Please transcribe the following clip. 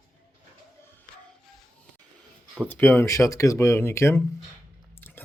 Podpiąłem siatkę z bojownikiem.